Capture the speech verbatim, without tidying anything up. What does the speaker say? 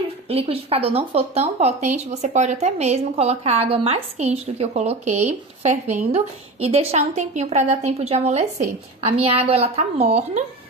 liquidificador não for tão potente, você pode até mesmo colocar água mais quente do que eu coloquei, fervendo, e deixar um tempinho pra dar tempo de amolecer. A minha água, ela tá morna.